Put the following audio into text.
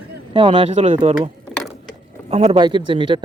হ্যাঁ, অনায়াসে চলে যেতে পারবো। আমার বাইকের যে মিটারটা।